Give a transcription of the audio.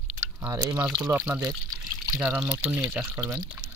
আর এই মাছগুলো আপনাদের যারা নতুন নিয়ে চাষ করবেন।